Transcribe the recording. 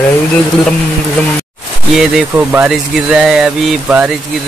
ये देखो बारिश गिर रहा है, अभी बारिश गिर।